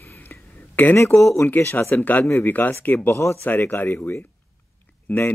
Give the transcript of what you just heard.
कहने को उनके शासनकाल में विकास के बहुत सारे कार्य हुए, नए।